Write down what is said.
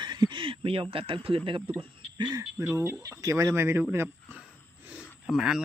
ไม่ยอมกัดตังผืนนะครับทุกคน ไม่รู้เก็บไว้ทำไมไม่รู้นะครับ ประมาณ